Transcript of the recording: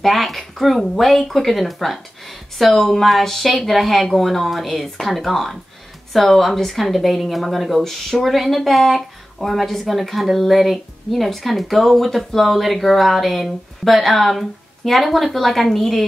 Back grew way quicker than the front. So my shape that I had going on is kind of gone. So I'm just kind of debating, am I going to go shorter in the back, or am I just going to kind of let it, you know, just kind of go with the flow, let it grow out. But yeah, I didn't want to feel like I needed